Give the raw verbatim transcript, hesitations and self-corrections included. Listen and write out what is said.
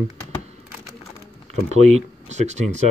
Complete, sixteen seventeen.